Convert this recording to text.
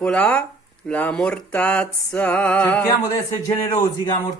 La mortazza. Cerchiamo di essere generosi con la mortazza.